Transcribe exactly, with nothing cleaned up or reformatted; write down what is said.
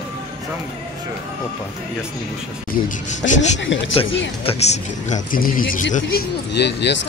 Сам все. Опа, я сниму сейчас. Йоги. Так, так себе. А, ты не видишь, да? Я, я.